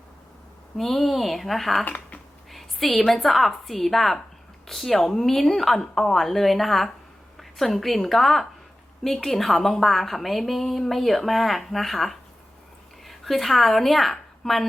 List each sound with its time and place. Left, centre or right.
0.8 s a woman's voice: centre
1.8 s speech: left
2.5 s a woman's voice: centre